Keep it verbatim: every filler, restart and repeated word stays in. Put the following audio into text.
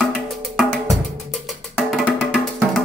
(no speech)